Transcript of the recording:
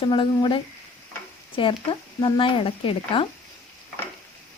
പച്ചമുളകും കൂടെ ചേർത്ത് നന്നായി ഇളക്കിയെടുക്കാം.